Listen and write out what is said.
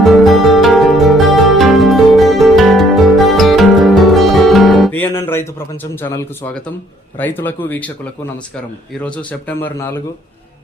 PNN రైతు ప్రపంచం ఛానల్కు స్వాగతం. రైతులకు వీక్షకులకు నమస్కారం. ఈరోజు సెప్టెంబర్ 4.